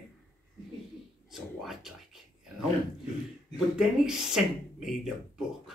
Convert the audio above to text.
So what, like, you know? But then he sent me the book.